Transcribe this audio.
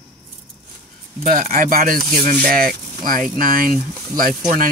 But Ibotta is giving back like $4.99.